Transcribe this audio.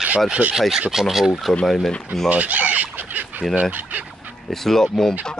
I had to put Facebook on hold for a moment in life, you know. It's a lot more.